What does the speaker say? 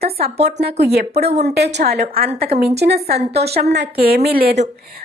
Support నాకు ఎప్పుడు ఉంటే చాలు, అంతకు మించిన సంతోషం నాకేమీ లేదు.